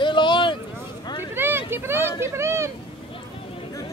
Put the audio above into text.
Keep it in, keep it in, keep it in.